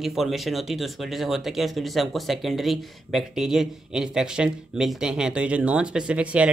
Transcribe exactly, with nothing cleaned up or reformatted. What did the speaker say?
की फॉर्मेशन होती है, तो उसकी वजह से होता है कि उसकी वजह से हमको secondary bacterial infection मिलते हैं। तो ये जो नॉन स्पेसिफिक।